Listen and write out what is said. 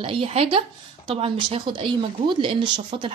اي حاجة. طبعا مش هياخد اي مجهود لأن الشفاط.